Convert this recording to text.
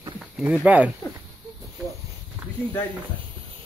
Is it bad? What? The king died inside.